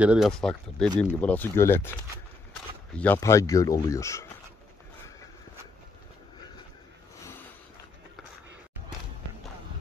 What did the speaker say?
Yasaktır. Dediğim gibi burası gölet. Yapay göl oluyor.